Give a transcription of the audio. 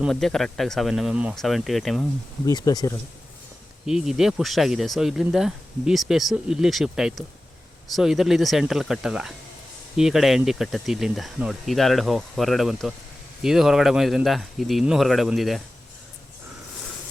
ಮಧ್ಯೆ ಕರೆಕ್ಟಾಗಿ 7 mm, 7 to 8 mm B space ಇರೋದು. ಈಗ ಇದೇ ಪುಷ್ ಆಗಿದೆ. ಸೊ ಇಲ್ಲಿಂದ ಬಿ ಸ್ಪೇಸು ಇಲ್ಲಿಗೆ ಶಿಫ್ಟ್ ಆಯಿತು. ಸೊ ಇದರಲ್ಲಿ ಇದು ಸೆಂಟ್ರಲ್ ಕಟ್ಟಲ್ಲ, ಈ ಕಡೆ ಎಂಡಿಗೆ ಕಟ್ಟತ್ತೆ. ಇಲ್ಲಿಂದ ನೋಡಿ, ಇದು ಆಲ್ರೆಡಿ ಹೊರಗಡೆ ಬಂತು. ಇದು ಹೊರಗಡೆ ಬಂದಿದ್ದರಿಂದ ಇದು ಇನ್ನೂ ಹೊರಗಡೆ ಬಂದಿದೆ.